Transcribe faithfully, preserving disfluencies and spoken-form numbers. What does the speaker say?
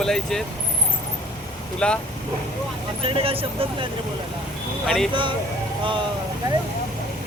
बोलायचे तुला? आमच्याकडे काय शब्दच नाही रे बोलायला. आणि- आमचं, अं, काय?